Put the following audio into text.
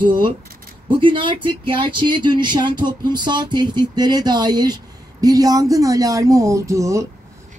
Bugün artık gerçeğe dönüşen toplumsal tehditlere dair bir yangın alarmı olduğu,